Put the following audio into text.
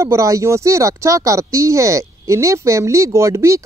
बुराइयों से रक्षा करती है। इन्हें फैमिली गॉड भी।